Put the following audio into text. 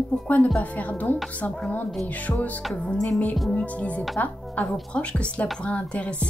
Pourquoi ne pas faire don tout simplement des choses que vous n'aimez ou n'utilisez pas à vos proches que cela pourrait intéresser?